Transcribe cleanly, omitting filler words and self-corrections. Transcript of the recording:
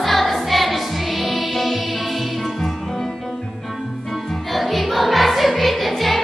Of the Spanish street. The people rise to greet the day.